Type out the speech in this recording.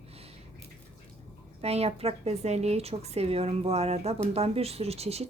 Ben yaprak bezelyeyi çok seviyorum bu arada. Bundan bir sürü çeşit.